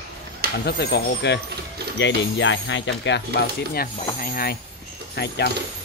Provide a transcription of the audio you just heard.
Hình thức thì còn ok. Dây điện dài 200k bao ship nha, 722 200.